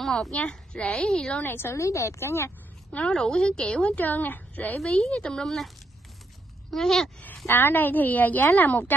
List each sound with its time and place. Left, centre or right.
0.0 s a woman's voice: centre
0.4 s a woman's voice: centre
1.4 s a woman's voice: left
1.8 s speech: left
2.9 s a woman's voice: left
3.2 s a woman's voice: centre; by 4.7 s left
5.0 s speech: centre
6.7 s speech: centre
7.4 s a woman's voice: left